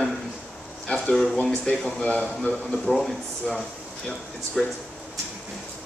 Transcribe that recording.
And after one mistake on the prone, it's great.